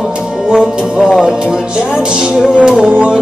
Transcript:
Work of art, you're a natural work.